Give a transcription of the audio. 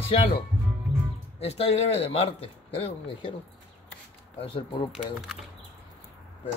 Marciano. Esta viene de Marte, creo, me dijeron. Ha de ser puro pedo.